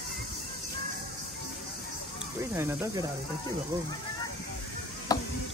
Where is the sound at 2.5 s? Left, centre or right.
Centre.